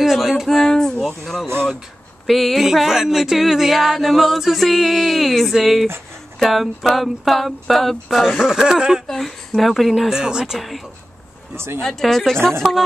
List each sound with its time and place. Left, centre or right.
0.0 s a sound: centre
1.2 s speech: centre
2.2 s music: centre
9.0 s music: centre
11.5 s speech: right
11.8 s music: centre